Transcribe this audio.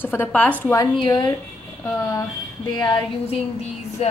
So for the past 1 year, they are using these.